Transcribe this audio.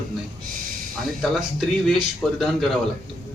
नाही आणि त्याला स्त्री वेश परिधान करावा लागतो.